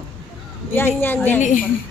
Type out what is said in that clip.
Yan, yan, yan. Dili.